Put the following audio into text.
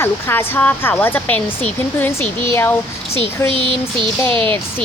ลูกค้าชอบค่ะว่าจะเป็นสีพื้นๆสีเดียว สีครีม สีเบจสี